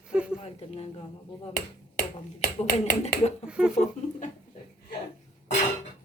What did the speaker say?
Kayınvalidemden kalma, babam demiş, babaannemden kalma, babam.